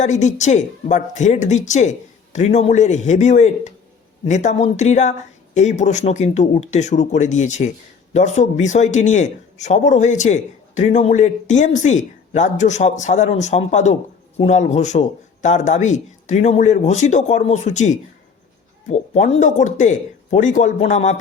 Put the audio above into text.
দিচ্ছে বা থ্রেট দিচ্ছে তৃণমূলের হেভিওয়েট নেতামন্ত্রীরা? এই প্রশ্ন কিন্তু উঠতে শুরু করে দিয়েছে। দর্শক, বিষয়টি নিয়ে সবর হয়েছে তৃণমূলের টিএমসি রাজ্য সাধারণ সম্পাদক কুণাল ঘোষও। তার দাবি, তৃণমূলের ঘোষিত কর্মসূচি পণ্ড করতে পরিকল্পনা।